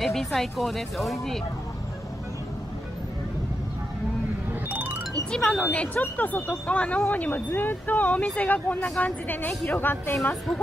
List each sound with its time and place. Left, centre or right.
0.0 s speech: centre
4.5 s music: right
5.3 s speech: centre; by 10.1 s left